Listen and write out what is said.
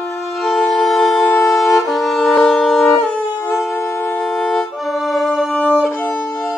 (no speech)